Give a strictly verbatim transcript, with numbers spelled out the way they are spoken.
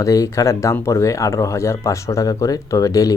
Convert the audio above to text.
আমাদের এই খাটের দাম পড়বে আঠারো হাজার পাঁচশো টাকা করে, তবে ডেলি।